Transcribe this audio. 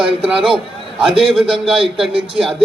వెళ్తున్నారో అదే విధంగా ఇక్కడి నుంచి అదే.